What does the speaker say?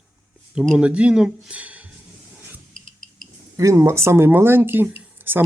Тому надійно. Він самий маленький.